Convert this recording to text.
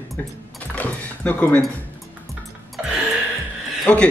No comment. Ok.